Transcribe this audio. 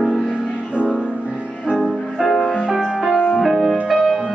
(no speech)